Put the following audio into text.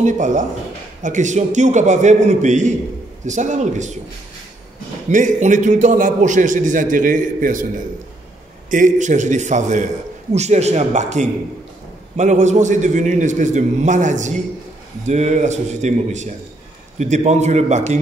N'est pas là. La question, ki ou kapav fer pou nou pei? C'est ça la vraie question. Mais on est tout le temps là pour chercher des intérêts personnels et chercher des faveurs ou chercher un backing. Malheureusement, c'est devenu une espèce de maladie de la société mauricienne, de dépendre sur le backing.